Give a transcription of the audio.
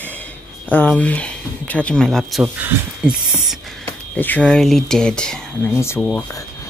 I'm charging my laptop. It's literally dead and I need to work.